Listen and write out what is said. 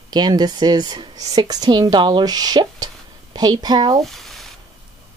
Again, this is $16 shipped, PayPal.